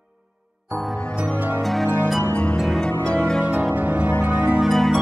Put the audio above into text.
(no speech)